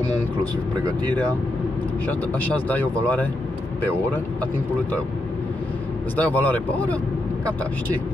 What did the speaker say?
Inclusiv pregătirea, și așa îți dai o valoare pe oră a timpului tău. Îți dai o valoare pe oră, gata, știi.